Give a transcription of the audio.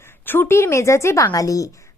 ছুটির মেজাজে বাঙালি।